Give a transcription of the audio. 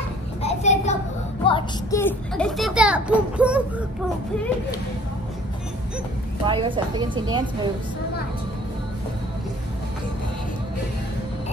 I said, watch this. I said that boom, boom, boom, boom. Wow, you guys have fancy dance moves. Watch.